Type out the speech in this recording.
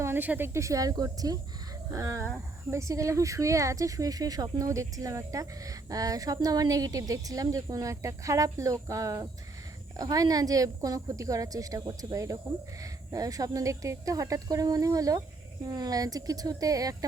তোমাদের সাথে একটু শেয়ার করছি। বেসিক্যালি আমি শুয়ে আছি, শুয়ে শুয়ে স্বপ্নও দেখছিলাম একটা স্বপ্ন আমার নেগেটিভ দেখছিলাম যে কোনো একটা খারাপ লোক হয় না যে কোনো ক্ষতি করার চেষ্টা করছে বা এরকম। স্বপ্ন দেখতে দেখতে হঠাৎ করে মনে হলো যে কিছুতে একটা।